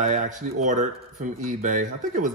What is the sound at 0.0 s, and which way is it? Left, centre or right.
Speech, centre.